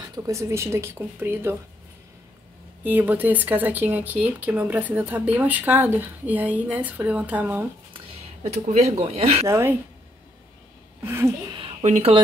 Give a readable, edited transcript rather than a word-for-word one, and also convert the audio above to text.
Tô com esse vestido aqui comprido, ó. E eu botei esse casaquinho aqui, porque meu braço ainda tá bem machucado. E aí, né, se for levantar a mão, eu tô com vergonha. Dá oi? O Nicolas.